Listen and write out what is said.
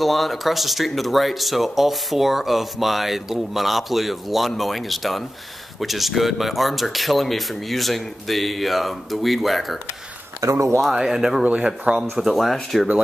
The lawn across the street and to the right, so all four of my little monopoly of lawn mowing is done, which is good. My arms are killing me from using the weed whacker. I don't know why, I never really had problems with it last year, but